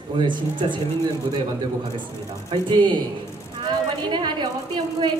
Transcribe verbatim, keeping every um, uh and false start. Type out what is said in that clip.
오늘 진짜 재밌는 무대 만들고 가겠습니다. 화이팅! ค่ะวันนี้นะคะเดี๋ยวเตรียมเว